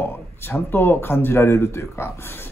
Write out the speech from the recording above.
ちゃんと感じられるというか、